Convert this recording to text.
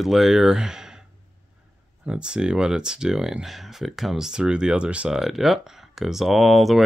Layer. Let's see what it's doing. If it comes through the other side. Yep, goes all the way.